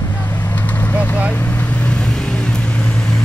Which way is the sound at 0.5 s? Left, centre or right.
Left.